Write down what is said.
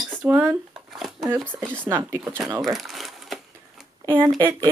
Next one. Oops, I just knocked Licca-chan over. And it